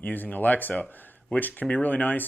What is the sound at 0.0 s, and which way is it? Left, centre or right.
Speech, left.